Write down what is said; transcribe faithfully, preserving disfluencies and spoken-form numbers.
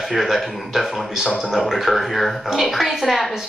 Here, that can definitely be something that would occur here. Um, It creates an atmosphere.